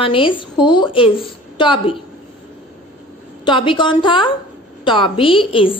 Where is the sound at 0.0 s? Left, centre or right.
Centre.